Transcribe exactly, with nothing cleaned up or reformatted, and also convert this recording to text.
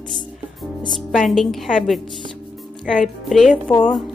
spending habits. I pray for